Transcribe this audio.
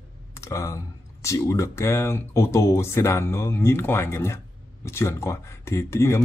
chịu được cái ô tô sedan nó nhín qua anh em nhé, nó trườn qua. Thì tí nữa.